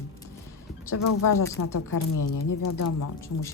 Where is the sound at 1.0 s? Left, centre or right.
Left.